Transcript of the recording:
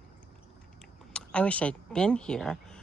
I wish I'd been here.